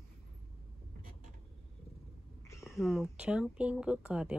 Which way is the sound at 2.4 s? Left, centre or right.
Centre.